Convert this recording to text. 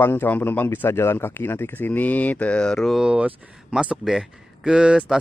Calon penumpang bisa jalan kaki nanti ke sini, terus masuk deh ke